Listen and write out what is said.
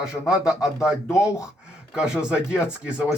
Каже, надо отдать долг, каже, за детский, за.